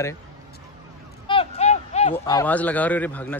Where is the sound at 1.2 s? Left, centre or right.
Centre.